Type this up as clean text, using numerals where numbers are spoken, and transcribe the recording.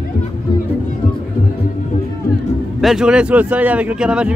Belle journée sous le soleil avec le carnaval du